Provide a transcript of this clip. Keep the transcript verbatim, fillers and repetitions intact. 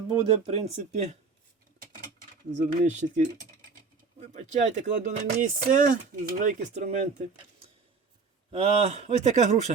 Буде, в принципі, зубні щітки. Вибачайте, кладу на місце, звик інструменти. А, ось така груша.